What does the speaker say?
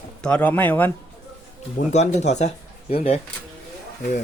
ถอดออกไหมเอากัน หมุนก่อนจึงถอดซะเรื่องเด้ เออ